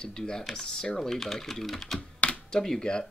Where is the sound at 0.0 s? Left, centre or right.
Centre.